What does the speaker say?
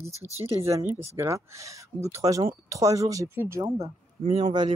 Dis tout de suite les amis, parce que là, au bout de 3 jours, j'ai plus de jambes. Mais on va aller.